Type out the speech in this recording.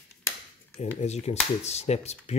And as you can see, it snaps beautifully.